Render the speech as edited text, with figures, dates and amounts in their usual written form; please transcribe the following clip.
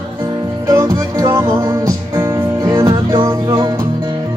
No good comes, and I don't know.